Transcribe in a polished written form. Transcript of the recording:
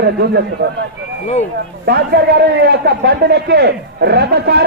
Zoom చేస్తున్నారు. భాస్కర్ గారు ఈ యొక్క బండి నెక్కి రథసారి.